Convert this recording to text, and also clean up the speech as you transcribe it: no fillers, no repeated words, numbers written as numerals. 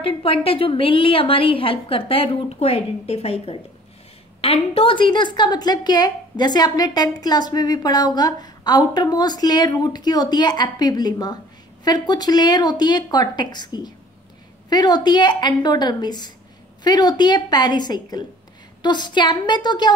Point है जो mainly हमारी हेल्प करता है रूट को आइडेंटिफाई करने। एंडोजीनस का मतलब क्या है, जैसे आपने 10th class में भी पढ़ा होगा, outer most layer root की होती है एपिब्लिमा, फिर कुछ लेयर होती है कॉर्टेक्स की, फिर होती है एंडोडर्मिस, फिर होती है पेरिसाइकिल। तो स्टेम में तो क्या